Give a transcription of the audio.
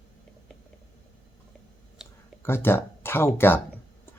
ก็จะเท่ากับ